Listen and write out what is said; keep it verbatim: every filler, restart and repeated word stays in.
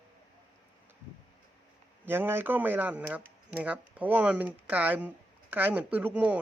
ยังไงก็ไม่ลั่นนะครับนี่ครับ เพราะว่ามันเป็นกายกายเหมือนปืนลูกโม่